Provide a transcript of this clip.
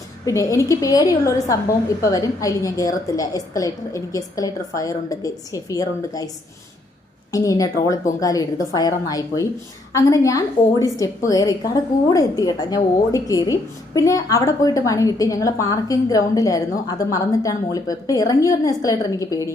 പിന്നെ എനിക്ക് പേടിയുള്ളൊരു സംഭവം ഇപ്പോൾ വരും, അതിൽ ഞാൻ കയറത്തില്ല. എസ്കലേറ്റർ. എനിക്ക് എസ്കലേറ്റർ ഫയറുണ്ട്, ഫിയറുണ്ട് ഗൈസ്. ഇനി എന്നെ ട്രോളി പൊങ്കാല എടുത്ത് ഫയറെന്നായിപ്പോയി. അങ്ങനെ ഞാൻ ഓടി സ്റ്റെപ്പ് കയറി കട കൂടെ എത്തി കേട്ടോ. ഞാൻ ഓടി കയറി. പിന്നെ അവിടെ പോയിട്ട് പണി കിട്ടി. ഞങ്ങൾ പാർക്കിംഗ് ഗ്രൗണ്ടിലായിരുന്നു, അത് മറന്നിട്ടാണ് മുകളിൽ പോയത്. അപ്പോൾ ഇറങ്ങി വരുന്ന എസ്കലേറ്റർ എനിക്ക് പേടി.